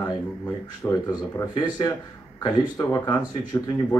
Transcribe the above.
Мы, что это за профессия, количество вакансий чуть ли не больше.